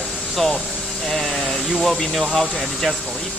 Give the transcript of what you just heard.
So you will be know how to adjustable. If